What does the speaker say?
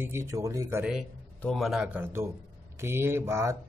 की चुगली करे तो मना कर दो कि ये बात।